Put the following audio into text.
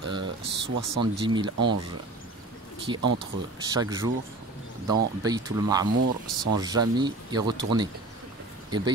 70 000 anges qui entrent chaque jour dans Baytul Ma'mour sans jamais y retourner. Et